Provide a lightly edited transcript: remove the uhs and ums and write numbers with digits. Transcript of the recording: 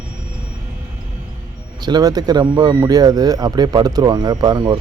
சில பேர்த்துக்கு ரொம்ப முடியாது, அப்படியே படுத்துருவாங்க. பாருங்கள்.